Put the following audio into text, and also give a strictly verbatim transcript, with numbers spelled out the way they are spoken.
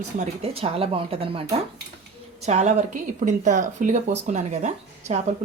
మరిగితే చాలా బాగుంటుంది అనమాట. చాలా వరకు ఇప్పుడు ఇంత ఫుల్గా పోసుకున్నాను కదా చేపల.